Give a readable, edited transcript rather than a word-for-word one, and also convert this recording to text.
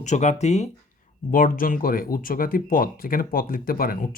উচ্চঘাতী বর্জন করে, উচ্চঘাতী পথ, এখানে পথ লিখতে পারেন।